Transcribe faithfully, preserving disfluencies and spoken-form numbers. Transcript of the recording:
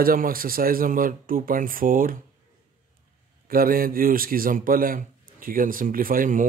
आज हम exercise number two point four कर रहे हैं जो इसकी एग्जांपल है, ठीक है। सिंप्लीफाई।